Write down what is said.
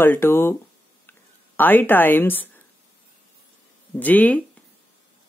To I times G.